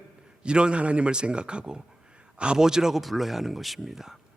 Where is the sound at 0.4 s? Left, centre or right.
Right.